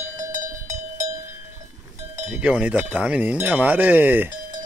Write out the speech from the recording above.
Sí, qué bonita está mi niña, madre.